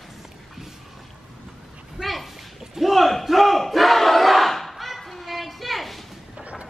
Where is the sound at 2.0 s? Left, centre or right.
Centre.